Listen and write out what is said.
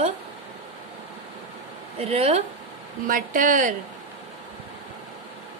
र मटर।